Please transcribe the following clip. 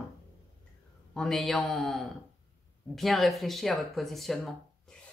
En ayant bien réfléchi à votre positionnement.